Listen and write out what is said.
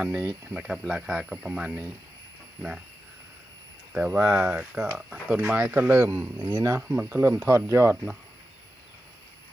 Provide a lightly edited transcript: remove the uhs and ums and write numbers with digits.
ณนี้นะครับ ราคาก็ประมาณนี้ นะ แต่ว่าก็ต้นไม้ก็เริ่มอย่างนี้นะ มันก็เริ่มทอดยอดเนาะ